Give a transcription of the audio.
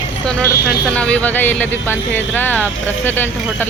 So ನೋಡ್ರಿ friends, ನಾವು ಇವಾಗ ಎಲ್ಲದೀಪ ಅಂತ ಹೇಳಿದ್ರೆ ಪ್ರೆಸಿಡೆಂಟ್ ಹೋಟೆಲ್.